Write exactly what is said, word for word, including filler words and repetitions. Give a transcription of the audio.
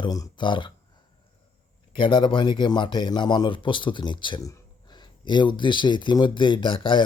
হারুন তার ক্যাডার বাহিনীকে মাঠে নামানোর প্রস্তুতি নিচ্ছেন। এ উদ্দেশ্যে ইতিমধ্যেই ঢাকায়।